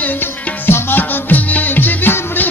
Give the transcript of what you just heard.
زما د مینې هیلې مړې.